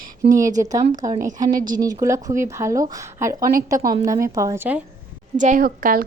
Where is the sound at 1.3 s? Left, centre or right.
Centre.